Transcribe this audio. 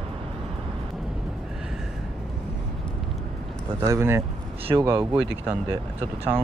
だいぶね、潮が動いてきたんで、ちょっとチャン